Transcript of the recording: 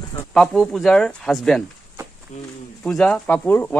পাপু পূজাৰ হাজবেণ্ড, পূজা পাপুৰ।